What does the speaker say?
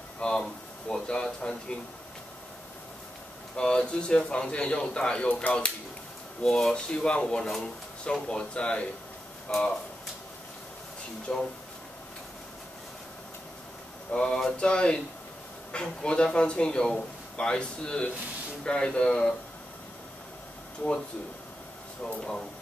国家餐厅。这些房间又大又高级，我希望我能生活在其中。在国家饭厅有白色覆盖的桌子，so。